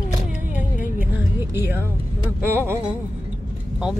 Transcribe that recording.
Yeah. All